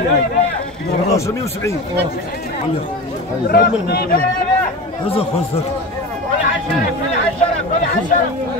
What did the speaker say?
1470. هزك هزك.